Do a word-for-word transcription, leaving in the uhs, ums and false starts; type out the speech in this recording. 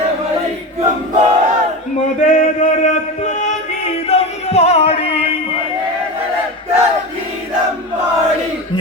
മതേതരത്വ ഗീതം പാടി.